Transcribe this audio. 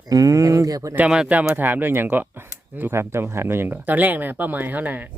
แต่บางเทื่อเพิ่น เจ้ามาถามเรื่องหยังเกาะ ตุคำ เจ้ามาถามเรื่องหยังเกาะ? ตอนแรกนะ เป้าหมายเฮาน่ะ